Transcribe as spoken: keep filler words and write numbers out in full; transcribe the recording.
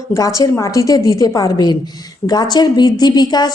গাছের মাটিতে দিতে পারবেন। গাছের বৃদ্ধি বিকাশ।